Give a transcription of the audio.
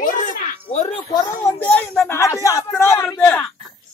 ஒரு குறை வந்து இந்த நாட்டை அஸ்தினாபுரத்து.